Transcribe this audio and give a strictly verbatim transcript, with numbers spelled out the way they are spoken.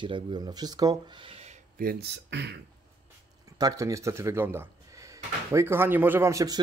Reagują na wszystko, więc tak to niestety wygląda. Moi kochani, może Wam się przy